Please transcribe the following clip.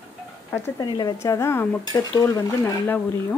பச்சை தண்ணியில் வச்சாதான் முட்டை தோல் வந்து நல்லா உரியும்.